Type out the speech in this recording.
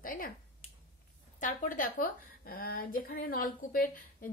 তাই না? তারপরে দেখো, যেখানে নলকূপের